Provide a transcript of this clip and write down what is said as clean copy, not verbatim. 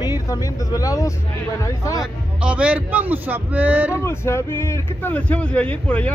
También desvelados. Y bueno, ahí está. A ver, vamos a ver. Vamos a ver, ¿qué tal las chavas de ayer por allá?